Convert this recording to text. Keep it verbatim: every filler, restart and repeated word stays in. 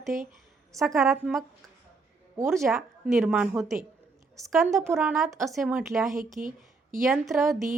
ते सकारात्मक ऊर्जा निर्माण होते. स्कंद पुराणात असे म्हटले आहे की यंत्र, दीप.